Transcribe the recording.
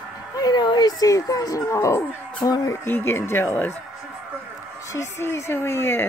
I know, I see you guys. Oh, you getting jealous. She sees who he is.